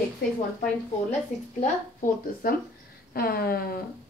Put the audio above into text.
Exercise 1.4ல சிக்ஸ்த்தில் fourth some.